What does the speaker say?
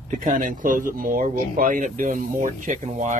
to kind of enclose it more. We'll probably end up doing more chicken wire.